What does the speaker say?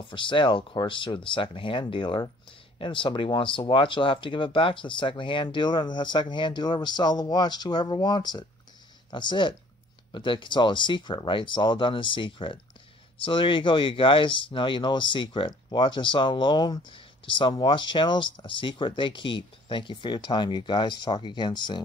For sale, of course, through the second-hand dealer. And if somebody wants the watch, you'll have to give it back to the second-hand dealer, and the second-hand dealer will sell the watch to whoever wants it. That's it. But that's all a secret, right? It's all done in secret. So there you go, you guys. Now you know a secret. Watch us on loan to some watch channels, a secret they keep. Thank you for your time, you guys. Talk again soon.